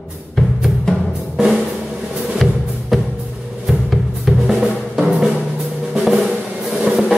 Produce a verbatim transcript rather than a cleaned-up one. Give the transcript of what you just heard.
(no speech)